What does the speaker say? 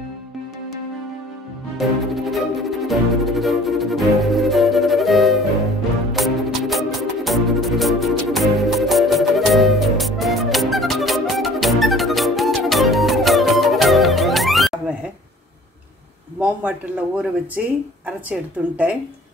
Warm வாட்டரில் ஊற வச்சு அரைச்சி எடுத்துட்டேன்.